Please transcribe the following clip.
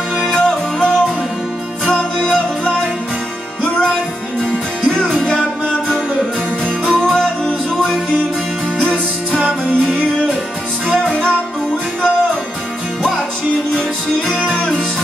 You're rolling, thunder, you're the lightning, the right thing. You got my number. The weather's wicked this time of year. Staring out the window, watching your tears.